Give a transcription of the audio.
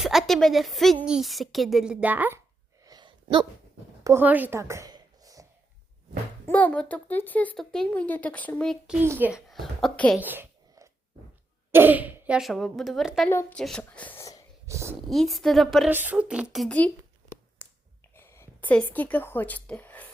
А ти мене Феніси кинули, да? Ну, похоже так. Мама, так не чесно, кинь мені так само, як і є. Окей. Я що, вам буду вертольот чи що? Їдьте на парашут і тоді це скільки хочете.